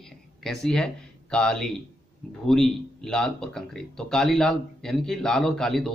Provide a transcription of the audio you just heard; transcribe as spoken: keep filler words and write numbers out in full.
है। कैसी है? काली, भूरी, लाल और कंकरी। तो काली लाल यानी कि लाल और काली दो।